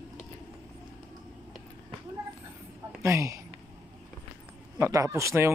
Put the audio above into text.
Ay, natapos na yung